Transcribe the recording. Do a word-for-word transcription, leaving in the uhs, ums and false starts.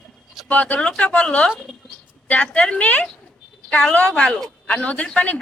ভদ্রলোকটা বলল, জাতের মেয়ে কালো ভালো আর নদীর পানি।